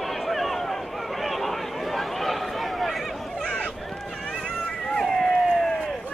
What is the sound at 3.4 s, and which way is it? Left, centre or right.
Run, left.